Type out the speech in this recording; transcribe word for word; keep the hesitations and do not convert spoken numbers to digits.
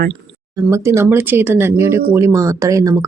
നമുക്ക് നമ്മൾ ചെയ്ത നന്മയുടെ കൂലി മാത്രമേ നമുക്ക്.